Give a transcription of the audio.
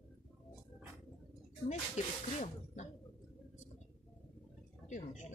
Мягкий этот крем. На. Крем.